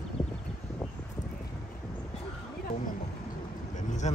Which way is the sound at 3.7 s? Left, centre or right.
Left.